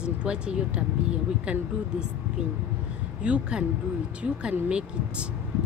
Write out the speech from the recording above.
Tuache hiyo tabia. We can do this thing. You can do it. You can make it.